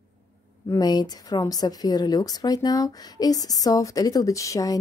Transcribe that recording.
Made from Sapfir Lux right now, is soft, a little bit shiny.